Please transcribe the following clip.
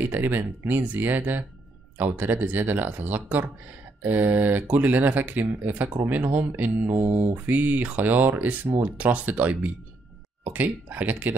تقريبا اتنين زيادة أو تلاتة زيادة، لا اتذكر. كل اللي أنا فاكره منهم انه في خيار اسمه ال trusted IP. Okay، حاجات كده.